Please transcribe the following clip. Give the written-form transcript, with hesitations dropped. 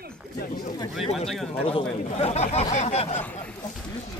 바로.